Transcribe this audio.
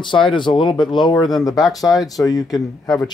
Side is a little bit lower than the back side, so you can have a